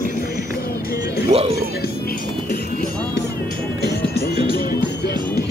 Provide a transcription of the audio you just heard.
Whoa.